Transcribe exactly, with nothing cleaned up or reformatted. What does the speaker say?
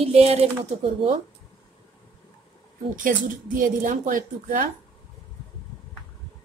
লেয়ারের মতো করব। খেজুর দিয়ে দিলাম কয়েক টুকরা।